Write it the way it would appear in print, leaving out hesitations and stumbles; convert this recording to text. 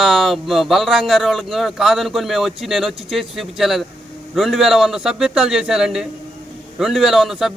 బలరాం గారు వాళ్ళకి కాదనుకొని నేను వచ్చి చేసి చూపించాను. 2100 సభ్యత్వాలు చేశానండి. 2100.